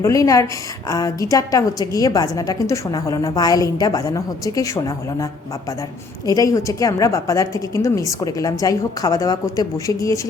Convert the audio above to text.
Mandolin আর গিটারটা হচ্ছে গিয়ে বাজনাটা কিন্তু শোনা হলো না, ভায়োলিনটা বাজানো হচ্ছে কি শোনা হলো না বাপ্পাদার। এটাই হচ্ছে কি আমরা বাপ্পাদার থেকে কিন্তু মিস করে গেলাম। যাই হোক, খাওয়া দাওয়া করতে বসে গিয়েছিলাম।